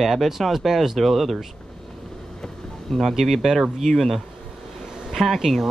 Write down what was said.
Bad, but it's not as bad as the others. And I'll give you a better view in the packing